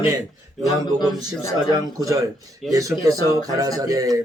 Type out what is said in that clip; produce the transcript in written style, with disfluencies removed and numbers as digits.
아멘. 요한복음 14장 9절 예수께서 가라사대.